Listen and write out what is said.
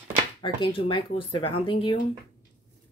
Archangel Michael is surrounding you.